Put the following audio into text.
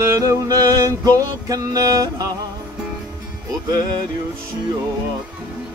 Rĩu nĩngũkenera ũtheri ũcio waku.